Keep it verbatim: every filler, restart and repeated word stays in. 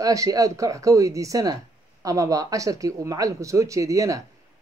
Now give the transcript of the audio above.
Su-aashii aad wax ka weydiisana amaba casharkii uu macalinku soo jeediyena.